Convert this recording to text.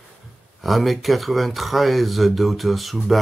1m93 de hauteur sous.